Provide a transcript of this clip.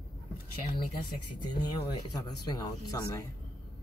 Try and make a sexy thing here where it's a swing out somewhere.